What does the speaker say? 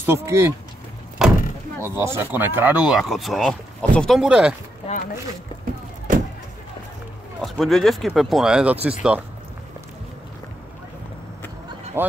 Stovky. No zase jako nekradu, jako co? A co v tom bude? Já nevím. Aspoň dvě děvky, Pepo, ne? Za 300. No.